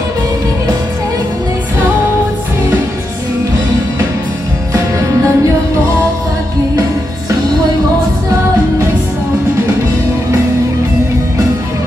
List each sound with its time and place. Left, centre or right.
4.7 s music: right